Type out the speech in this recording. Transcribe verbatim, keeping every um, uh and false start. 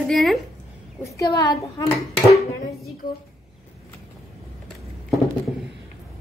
दिए हैं। उसके बाद हम गणेश जी को।